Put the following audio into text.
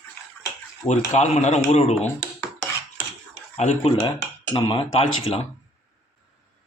ஒரு 1/4 மணி நேரம் ஊற விடுவோம். அதுக்குள்ளே நம்ம தாளிச்சிக்கலாம்.